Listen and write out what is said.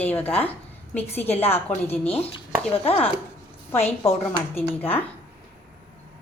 ಇವಾಗ ಮಿಕ್ಸಿಗೆಲ್ಲ ಹಾಕ್ಕೊಂಡಿದ್ದೀನಿ. ಇವಾಗ ಫೈನ್ ಪೌಡ್ರ್ ಮಾಡ್ತೀನಿ ಈಗ.